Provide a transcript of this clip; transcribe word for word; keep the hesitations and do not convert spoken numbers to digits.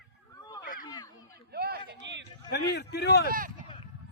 Дамир, вперед!